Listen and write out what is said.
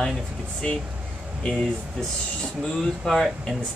If you can see, is the smooth part and the